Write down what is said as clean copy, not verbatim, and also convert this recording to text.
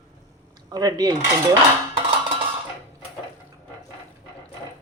Ready ആയിട്ടുണ്ട്.